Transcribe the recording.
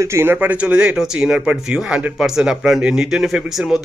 একটু ইনার পার্টে চলে যায়, এটা হচ্ছে inner part view, 100% আপনার নিট ডেনিম ফেব্রিক্সের মধ্যে।